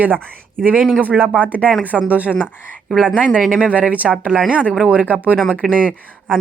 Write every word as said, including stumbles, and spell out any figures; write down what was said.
தான். இதுவே நீங்கள் ஃபுல்லாக பார்த்துட்டா எனக்கு சந்தோஷம் தான். இவ்வளோ தான். இந்த ரெண்டுமே விரவி சாப்பிட்றலான்னு. அதுக்கப்புறம் ஒரு கப்பு நமக்குன்னு.